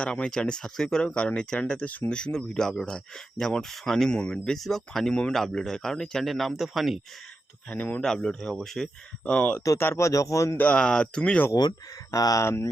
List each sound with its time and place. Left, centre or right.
0.0 s speech: centre
1.0 s speech: centre
4.5 s speech: centre
7.7 s speech: left
8.0 s speech: centre
9.2 s speech: left
9.7 s speech: left
10.1 s speech: left
10.8 s speech: centre
12.1 s speech: left